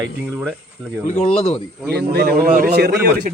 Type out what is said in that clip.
ലൈറ്റിങ്ങിലൂടെ എല്ലാം ചെയ്യുന്നത്. പുള്ളിക്കുള്ളത് മതി. ചെറിയൊരു.